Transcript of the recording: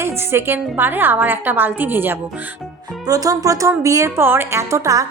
Second বারে আবার একটা বালতি ভেজাবো। প্রথম প্রথম বিয়ের পর এতটা